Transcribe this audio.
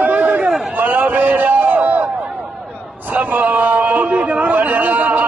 ملو بيجا سڀ عوام وڏيرا.